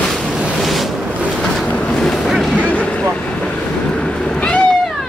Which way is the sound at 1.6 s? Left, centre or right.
Left.